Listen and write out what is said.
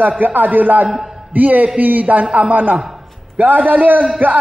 Keadilan, DAP dan Amanah. Keadilan.